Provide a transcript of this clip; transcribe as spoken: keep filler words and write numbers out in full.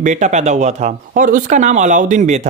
बेटा पैदा हुआ था और उसका नाम अलाउद्दीन बे था।